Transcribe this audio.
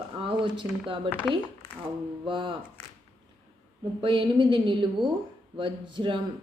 ఆ వచ్చింది కాబట్టి అవ్వ. 38 నిలువు వజ్రం.